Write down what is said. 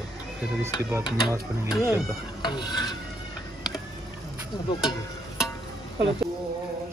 پھر اس کے بعد نماز پڑھیں گے انشاءاللہ۔